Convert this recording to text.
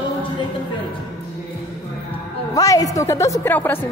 Direita no verde. Vai, Stuka, dança o creu pra cima.